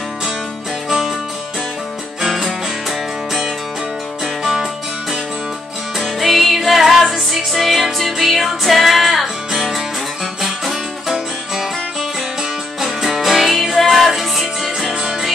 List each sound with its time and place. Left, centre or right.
0.8 s music: centre
2.2 s music: centre
4.4 s music: centre
5.9 s music: centre
12.8 s music: centre
15.0 s music: centre